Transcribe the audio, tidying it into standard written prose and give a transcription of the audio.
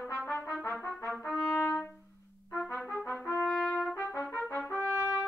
(no speech)